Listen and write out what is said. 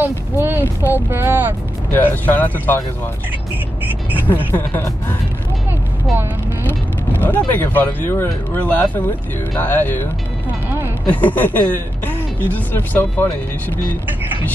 I'm bleeding so bad. Yeah, just try not to talk as much. Don't make fun of me. I'm not making fun of you. We're laughing with you, not at you. You just are so funny. You should be.